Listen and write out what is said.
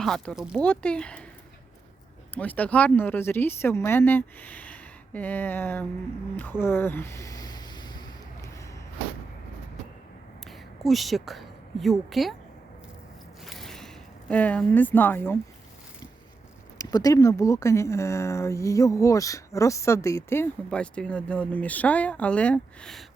Багато роботи. Ось так гарно розрісся в мене кущик юки. Не знаю. Потрібно було його ж розсадити. Ви бачите, він одне одну мішає, але